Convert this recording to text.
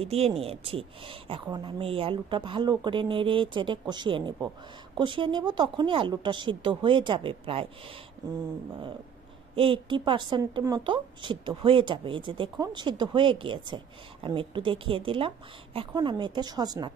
দিয়ে নিয়েছি। এখন আমি এই আলুটা ভালো করে নেড়ে চেড়ে কষিয়ে নেব। তখনই আলুটা সিদ্ধ হয়ে যাবে, প্রায় 80% মতো সিদ্ধ হয়ে যাবে। এই যে দেখুন সিদ্ধ হয়ে গিয়েছে, আমি একটু দেখিয়ে দিলাম। এখন আমি এতে সজনা